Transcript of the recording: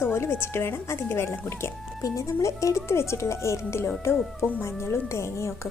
തോല് വെച്ചിട്ട് വേണം അതിന്റെ വെള്ളം കുടിക്കാൻ. പിന്നെ നമ്മൾ എടുത്തു വെച്ചിട്ടുള്ള എരുന്തിലോട്ട് ഉപ്പും മഞ്ഞളും തേങ്ങയും ഒക്കെ